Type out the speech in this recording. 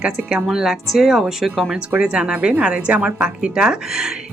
কাছে কেমন লাগছে অবশ্যই কমেন্টস করে জানাবেন। আর এই যে আমার পাখিটা,